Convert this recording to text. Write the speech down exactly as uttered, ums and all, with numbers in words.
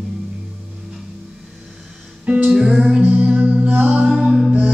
Turning our